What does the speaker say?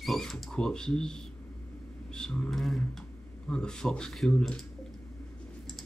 Spot for corpses somewhere. Oh, the fox killed it.